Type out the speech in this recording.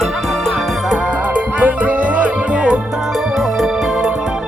อาสาเบิ่งแยงลูกเต้า